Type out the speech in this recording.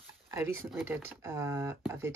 I recently did a video.